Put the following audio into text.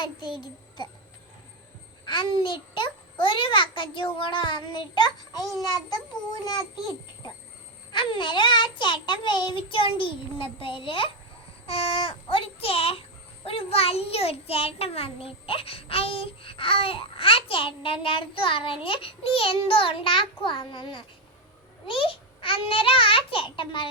തിരുത്ത്. എന്നിട്ട് ഒരു ബക്കറ്റും കൂടെ വന്നിട്ട് അതിനകത്ത് പൂനകത്ത് ഇട്ടു. അന്നേരം ആ ചേട്ടൻ വേവിച്ചോണ്ടിരുന്നപ്പോര് ഒരു വലിയൊരു ചേട്ടൻ വന്നിട്ട് ആ ചേട്ടന്റെ അടുത്ത് പറഞ്ഞ്, നീ എന്തോ ഉണ്ടാക്കുവാണെന്ന്. നീ അന്നേരം ആ ചേട്ടൻ.